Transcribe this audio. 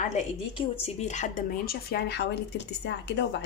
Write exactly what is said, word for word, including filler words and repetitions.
على ايديكي وتسيبيه لحد ما ينشف، يعني حوالي تلت ساعة كده، وبعد.